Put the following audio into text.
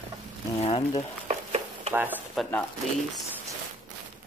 And last but not least,